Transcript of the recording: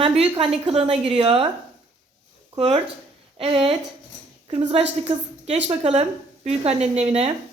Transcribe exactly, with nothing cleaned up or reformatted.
Hemen büyük anne kılığına giriyor. Kurt. Evet. Kırmızı başlı kız, geç bakalım büyük annenin evine.